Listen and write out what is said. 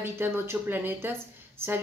Habitan 8 planetas.